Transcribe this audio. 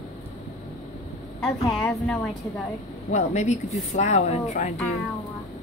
Okay, I have nowhere to go. Well, maybe you could do flower and try and do... Ow.